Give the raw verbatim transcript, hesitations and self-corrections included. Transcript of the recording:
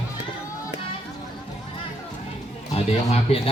เดี๋ยวมาเปลี่ยน